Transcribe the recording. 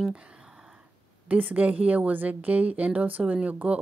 This guy here was a gay, and also when you go